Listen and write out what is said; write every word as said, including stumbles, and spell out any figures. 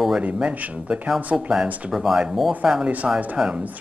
Already mentioned, the council plans to provide more family-sized homes.